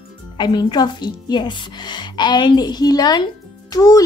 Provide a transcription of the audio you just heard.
I mean trophy, yes. And he learned two